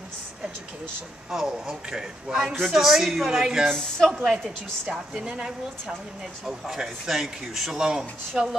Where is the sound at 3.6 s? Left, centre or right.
Centre.